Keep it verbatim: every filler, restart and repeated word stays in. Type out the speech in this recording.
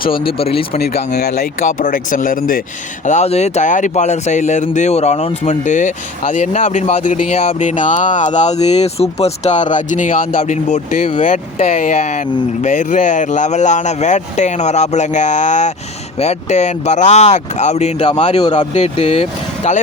வந்து இப்போ ரிலீஸ் பண்ணியிருக்காங்க லைக்கா ப்ரொடக்ஷன்லேருந்து, அதாவது தயாரிப்பாளர் சைட்லேருந்து ஒரு அனௌன்ஸ்மெண்ட்டு. அது என்ன அப்படின்னு பார்த்துக்கிட்டிங்க அப்படின்னா, அதாவது சூப்பர் ஸ்டார் ரஜினிகாந்த் அப்படின்னு போட்டு வேட்டையன், வேற லெவலான வேட்டையன் வராப்புலங்க, வேட்டையன் பராக் அப்படின்ற மாதிரி ஒரு அப்டேட்டு. தலை.